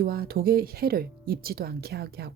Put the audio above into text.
와 독의 해를 입지도 않게 하게 하고.